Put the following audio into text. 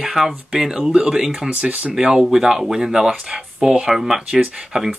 Have been a little bit inconsistent. They are without a win in their last 4 home matches, having